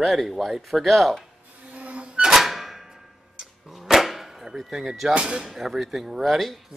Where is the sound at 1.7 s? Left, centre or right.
Right.